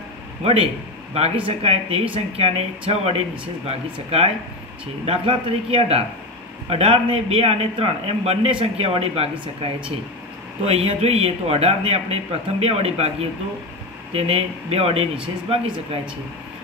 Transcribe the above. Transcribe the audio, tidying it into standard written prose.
વડે ભાગી શકાય તેવી સંખ્યાને 6 વડે નિશેષ ભાગી શકાય છે. દાખલા તરીકે 18, 18ને 2 અને 3 એમ બંને સંખ્યા વડે ભાગી શકાય છે. તો અહીંયા જોઈએ તો 18ને આપણે પ્રથમ 2 વડે ભાગીએ તો તેને 2 વડે નિશેષ ભાગી શકાય છે.